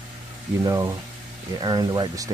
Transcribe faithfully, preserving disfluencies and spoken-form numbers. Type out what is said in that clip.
You know, it earned the right to stay.